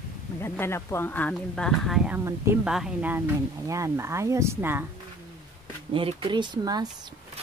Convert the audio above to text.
Maganda na po ang aming bahay, ang munting bahay namin. Ayan, maayos na. Merry Christmas.